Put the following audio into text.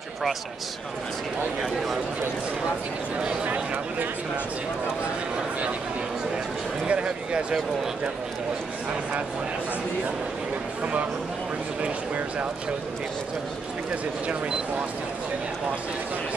Your process. We gotta have you guys over on a demo. I haven't had one. Come over, bring the latest wares out, show it to people. Just because it generates velocity.